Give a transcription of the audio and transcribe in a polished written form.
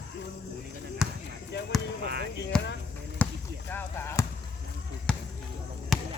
กูนี่ก็นานๆมา ยังไม่ยิงผมต้องยิงแล้วนะ ไม่เล่นขี้เกียจ 9-3 นั่งคุยที